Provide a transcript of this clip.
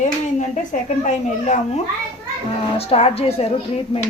ఏమైందంటే second time వెళ్ళాము, start చేశారు ట్రీట్మెంట్.